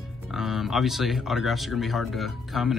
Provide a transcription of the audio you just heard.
Obviously, autographs are going to be hard to come and